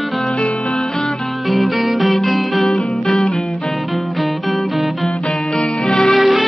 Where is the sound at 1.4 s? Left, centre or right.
Centre.